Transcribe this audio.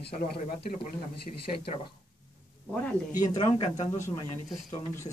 Lo arrebata y lo pone en la mesa y dice, hay trabajo. Órale. Y entraron cantando sus mañanitas y todo el mundo se